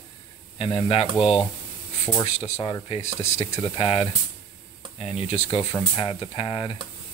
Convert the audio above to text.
And then that will force the solder paste to stick to the pad. And you just go from pad to pad.